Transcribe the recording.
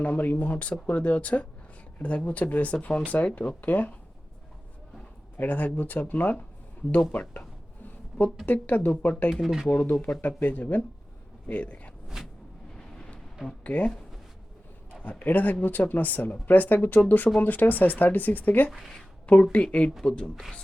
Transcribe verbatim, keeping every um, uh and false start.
Number imo WhatsApp করে দেওয়া হচ্ছে। এটা থাকবে হচ্ছে ড্রেসের ফ্রন্ট সাইড, ওকে। এটা থাকবে হচ্ছে আপনার দোপাট্টা। প্রত্যেকটা দোপাট্টাই কিন্তু বড় দোপাট্টা পেয়ে যাবেন, এই দেখেন, ওকে। আর এটা থাকবে হচ্ছে আপনার সালোয়ার। প্রাইস থাকবে চোদ্দোশো পঞ্চাশ টাকা, size thirty six থেকে ফোরটি এইট পর্যন্ত।